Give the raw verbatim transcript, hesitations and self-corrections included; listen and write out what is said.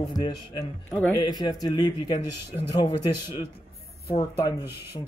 This and Okay. if you have to leap, you can just draw with this uh, four times or something.